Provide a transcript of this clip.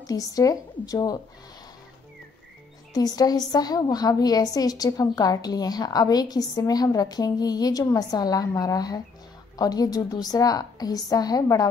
तीसरा हिस्सा है वहाँ भी ऐसे स्ट्रिप हम काट लिए हैं। अब एक हिस्से में हम रखेंगे ये जो मसाला हमारा है और ये जो दूसरा हिस्सा है बड़ा।